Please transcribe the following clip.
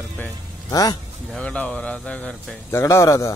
पे। हाँ? झगड़ा हो रहा था घर पे। झगड़ा हो रहा था।